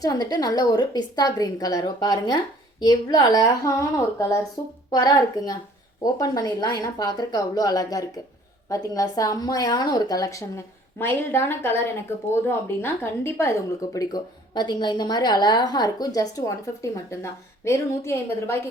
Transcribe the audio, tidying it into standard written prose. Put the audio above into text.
வந்துட்டு நல்ல ஒரு பிஸ்தா க்ரீன் கலர் பாருங்கள், எவ்வளோ அழகான ஒரு கலர், சூப்பராக இருக்குங்க. ஓப்பன் பண்ணிடலாம், ஏன்னா பார்க்குறக்கு அவ்வளோ அழகாக இருக்குது. பார்த்தீங்களா, செம்மையான ஒரு கலெக்ஷனுங்க. மைல்டான கலர் எனக்கு போதும் அப்படின்னா கண்டிப்பாக இது உங்களுக்கு பிடிக்கும். பார்த்தீங்களா, இந்த மாதிரி அழகாக இருக்கும். ஜஸ்ட் 150 மட்டும்தான், வெறும் 150 ரூபாய்க்கு.